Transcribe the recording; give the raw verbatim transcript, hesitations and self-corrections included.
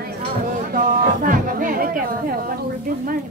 เออต่อ แม่ได้แก่แถวกันดึงมา